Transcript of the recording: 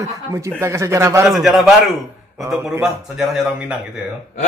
Menciptakan sejarah baru. Sejarah baru untuk merubah sejarahnya orang Minang gitu ya.